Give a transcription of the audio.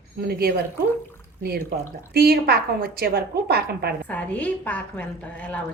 మునిగే వరకు నీరు పోద్దాం. తీగ పాకం వచ్చే వరకు పాకం పడదాం. సారి పాకం ఎంత ఎలా.